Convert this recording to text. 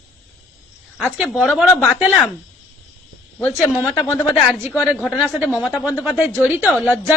আজকে বড় বড় বাতেলাম বলছে মমতা বন্দ্যোপাধ্যায় আরজি করের ঘটনার সাথে মমতা বন্দ্যোপাধ্যায় জড়িত, লজ্জা।